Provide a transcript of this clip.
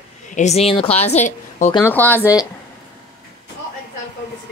Is he in the closet? Look in the closet. Oh, and it's out of focus.